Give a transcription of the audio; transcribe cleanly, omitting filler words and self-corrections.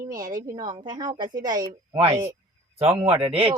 แม่ได้พี่น้องไทเฮาก็สิได้ ห้วยสองงวดอะเด้